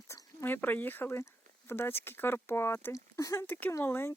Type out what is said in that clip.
Ми приїхали в датські Карпати. Такі маленькі.